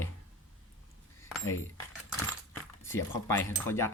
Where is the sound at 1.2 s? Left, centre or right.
Centre.